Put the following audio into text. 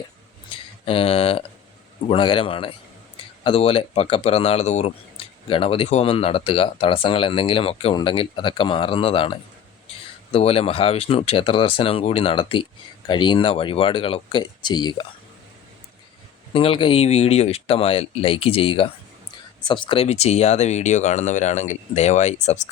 ഗുണകരമാണ്. അതുപോലെ പക്കപ്പിറന്നാൾ തോറും ഗണപതി ഹോമം നടത്തുക. തടസ്സങ്ങൾ എന്തെങ്കിലുമൊക്കെ ഉണ്ടെങ്കിൽ അതൊക്കെ മാറുന്നതാണ്. അതുപോലെ മഹാവിഷ്ണു ക്ഷേത്ര ദർശനം കൂടി നടത്തി കഴിയുന്ന വഴിപാടുകളൊക്കെ ചെയ്യുക. നിങ്ങൾക്ക് ഈ വീഡിയോ ഇഷ്ടമായാൽ ലൈക്ക് ചെയ്യുക. സബ്സ്ക്രൈബ് ചെയ്യാതെ വീഡിയോ കാണുന്നവരാണെങ്കിൽ ദയവായി സബ്സ്ക്രൈബ്.